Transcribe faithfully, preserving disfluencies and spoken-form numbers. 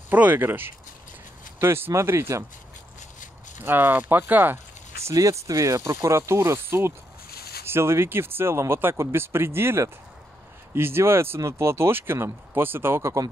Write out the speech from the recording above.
Проигрыш. То есть, смотрите, пока следствие, прокуратура, суд, силовики в целом вот так вот беспределят, издеваются над Платошкиным после того, как он